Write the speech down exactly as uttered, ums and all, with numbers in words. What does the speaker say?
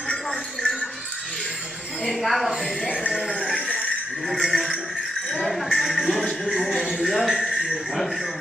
El agua, pendejo.